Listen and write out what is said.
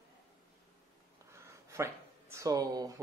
Fine. So